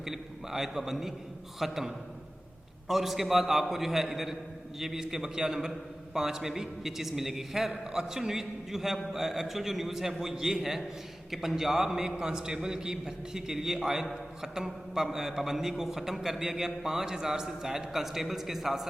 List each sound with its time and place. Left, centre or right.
0.0 s a man's voice: centre